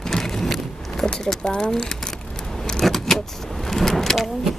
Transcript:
Go to the bottom. Go to the bottom.